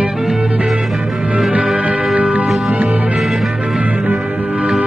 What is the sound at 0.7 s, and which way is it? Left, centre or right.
Music, centre.